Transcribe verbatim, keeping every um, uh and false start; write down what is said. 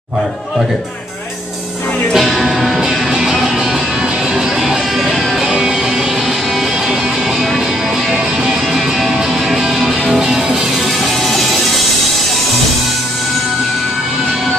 Part. Fuck it.